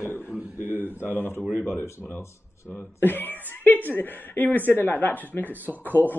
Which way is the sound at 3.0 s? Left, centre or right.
Left.